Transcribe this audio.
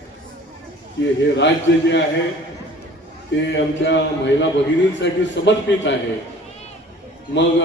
की हे राज्य जे आहे ते आमच्या महिला भगिनींसाठी समर्पित आहे. मग.